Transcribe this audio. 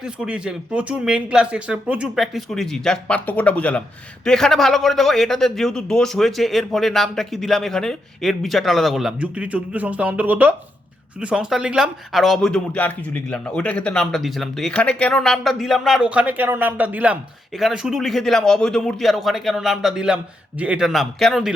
করিয়েছি আমি, প্রচুর main class extra প্রচুর প্র্যাকটিস করিয়েছি, জাস্ট পার্থক্যটা বুঝালাম। তো এখানে ভালো করে দেখো, এটাতে যেহেতু দোষ হয়েছে এর ফলে নামটা কি দিলাম এখানে, এর বিচারটা আলাদা করলাম। যুক্তিটি চতুর্থ সংস্থা অন্তর্গত, শুধু সংস্থা লিখলাম আর অবৈধ মূর্তি, আর কিছু লিখলাম না। ওইটার ক্ষেত্রে নামটা দিয়েছিলাম। তো এখানে কেন নামটা দিলাম না আর ওখানে কেন নামটা দিলাম? এখানে শুধু লিখে দিলাম অবৈধ মূর্তি, আর ওখানে কেন নামটা দিলাম যে এটার নাম কেন দিলাম?